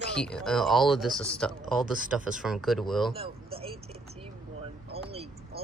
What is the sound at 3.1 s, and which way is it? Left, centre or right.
Speech, centre.